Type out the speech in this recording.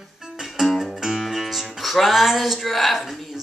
'Cause your crying is driving me.